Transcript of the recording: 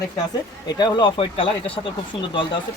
একটা আছে, এটা হলো off white colour, এটার সাথে খুব সুন্দর দল দেওয়া আছে।